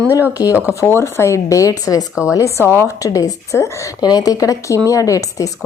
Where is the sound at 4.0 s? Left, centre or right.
Left.